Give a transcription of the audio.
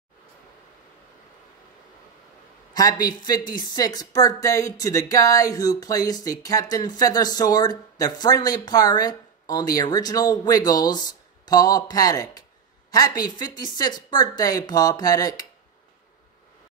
Happy 56th birthday to the guy who plays the Captain Feathersword, the friendly pirate, on the original Wiggles, Paul Paddock. Happy 56th birthday, Paul Paddock.